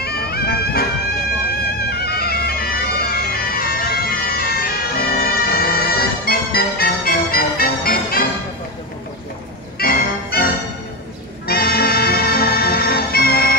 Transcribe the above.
(no speech)